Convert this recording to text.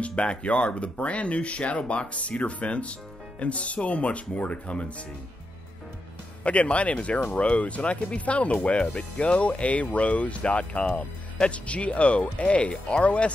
Backyard with a brand new shadow box cedar fence and so much more to come and see. Again, my name is Aaron Rose, and I can be found on the web at goarose.com. That's GOAROSE.